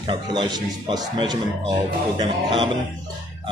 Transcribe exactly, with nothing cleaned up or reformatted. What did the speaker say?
Calculations plus measurement of organic carbon.